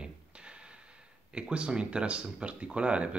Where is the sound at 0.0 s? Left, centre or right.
Centre.